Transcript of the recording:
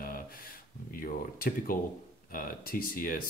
Your typical TCS.